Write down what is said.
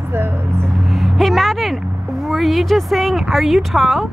Those. Hey, Madden, were you just saying, are you tall?